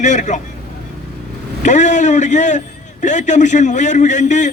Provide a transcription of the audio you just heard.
இருக்கிறோம். தொழிலாளர்களுடைய pay commission உயர்வு வேண்டி.